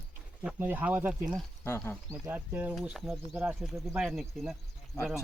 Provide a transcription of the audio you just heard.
त्यातमध्ये हवा जाते ना. हां हां. मग त्यात उष्णता जर असले तर ती बाहेर निघते ना गरम.